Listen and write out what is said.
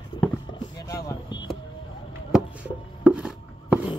બે ટાવર.